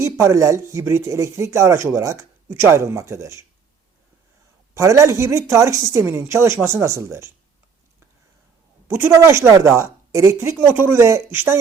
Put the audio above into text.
Paralel hibrit elektrikli araç olarak üçe ayrılmaktadır. Paralel hibrit tahrik sisteminin çalışması nasıldır? Bu tür araçlarda elektrik motoru ve içten